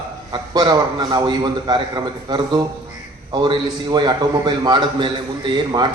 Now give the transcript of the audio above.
ಅಕ್ಬರ್ ಅವರನ್ನ ನಾವು ಈ ಒಂದು ಕಾರ್ಯಕ್ರಮಕ್ಕೆ ಕರೆದು, ಅವರು ಇಲ್ಲಿ COE automobile ಮಾಡಿದ್ಮೇಲೆ ಮುಂದೆ ಏನು ಮಾಡ್ತಾರೆ.